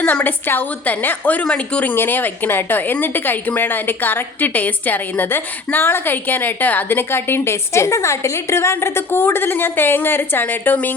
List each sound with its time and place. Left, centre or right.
0.0 s a woman's voice: left
2.0 s a woman's voice: left